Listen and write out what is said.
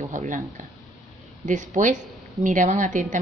Hoja blanca. Después miraban atentamente.